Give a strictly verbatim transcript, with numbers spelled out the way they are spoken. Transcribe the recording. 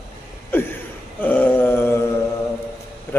Uh,